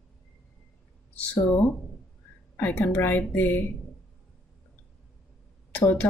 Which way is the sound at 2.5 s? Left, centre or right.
Left.